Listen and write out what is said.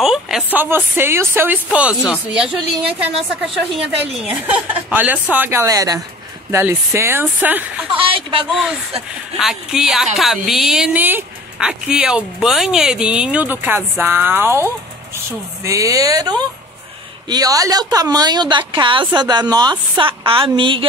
É só você e o seu esposo. Isso, e a Julinha, que é a nossa cachorrinha velhinha. Olha só, galera. Dá licença. Ai, que bagunça. Aqui a cabine. Aqui é o banheirinho do casal. Chuveiro. E olha o tamanho da casa da nossa amiga.